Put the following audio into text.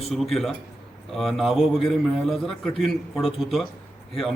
सुरू केला. नावं वगैरे मिळायला जरा कठीण पडत होतं. हे.